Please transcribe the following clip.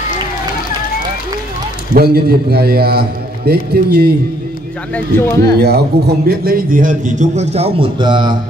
Vâng, nhân dịp ngày Tết Thiếu Nhi thì ông cũng không biết lấy gì hơn, chỉ chúc các cháu một.